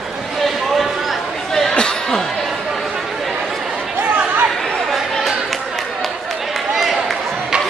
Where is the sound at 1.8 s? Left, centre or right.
Centre.